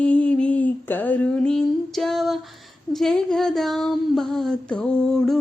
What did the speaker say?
కరుణించవ జగదాంబ తోడు.